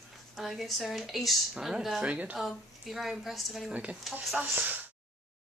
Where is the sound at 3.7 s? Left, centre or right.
Right.